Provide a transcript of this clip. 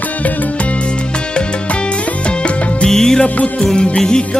වීර පුතුන් බිහි.